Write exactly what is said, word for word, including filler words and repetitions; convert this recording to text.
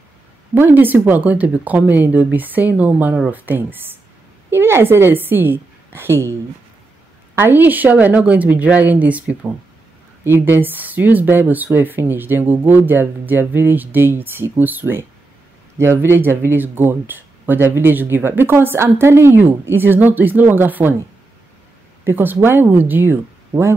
When these people are going to be coming in, they'll be saying all manner of things. Even I said, see, hey, are you sure we're not going to be dragging these people? If they use Bible swear finish, then go go their, their village deity, go swear. Their village, their village god, or their village giver. Because I'm telling you, it is not, it's no longer funny. Because why would you, why